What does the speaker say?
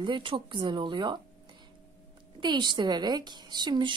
Çok güzel oluyor. Değiştirerek şimdi.